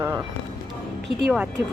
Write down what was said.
비디오 아트.